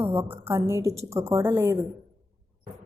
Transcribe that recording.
ఒక్క కన్నీటి చుక్క కూడా లేదు.